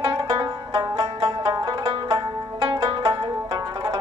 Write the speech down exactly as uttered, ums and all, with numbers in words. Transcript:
(no speech)